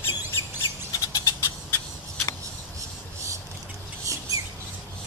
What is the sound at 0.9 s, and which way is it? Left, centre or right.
Cat, left.